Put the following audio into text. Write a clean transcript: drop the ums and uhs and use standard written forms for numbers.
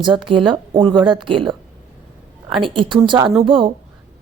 समजत गेलं, उलगडत गेलं आणि इथूनचा अनुभव.